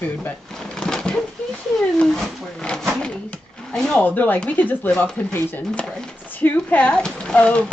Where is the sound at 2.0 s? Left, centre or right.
Centre.